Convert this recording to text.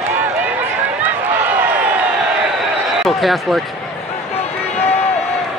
Catholic.